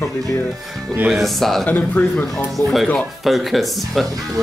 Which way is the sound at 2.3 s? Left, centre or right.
Centre.